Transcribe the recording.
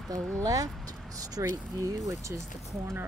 The left street view, which is the corner